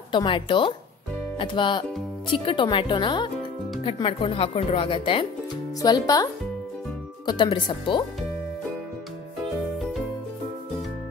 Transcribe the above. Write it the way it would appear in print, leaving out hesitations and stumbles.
Tomato ಅಥವಾ ಚಿಕ್ಕ ಟೊಮ್ಯಾಟೊನ cut ಮಾಡ್ಕೊಂಡು ಹಾಕೊಂಡ್ರು ಆಗತ್ತೆ. ಸ್ವಲ್ಪ ಕೊತ್ತಂಬರಿ ಸೊಪ್ಪು.